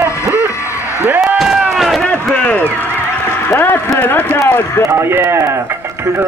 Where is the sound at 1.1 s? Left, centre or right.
Centre.